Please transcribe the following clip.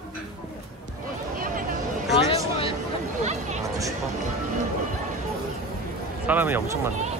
사람이 엄청 많네.